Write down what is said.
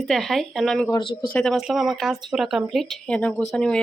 দেখাই, কেন আমি ঘর গুছাইতে আসলাম, আমার কাজ পুরো কমপ্লিট। এনে গোছানি হয়ে।